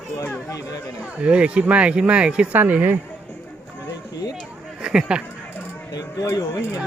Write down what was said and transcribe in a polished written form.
ตัวอยู่พี่ไม่ได้ไปไหน เอออย่าคิดมากอย่าคิดมากอย่าคิดสั้นดิเฮ้ย ไม่ได้คิด แต่งตัวอยู่ไม่เห็น